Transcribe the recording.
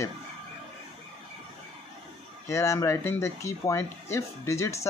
Here I am writing the key point: if digits